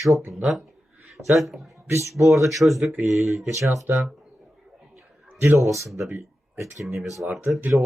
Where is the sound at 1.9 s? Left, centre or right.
Right.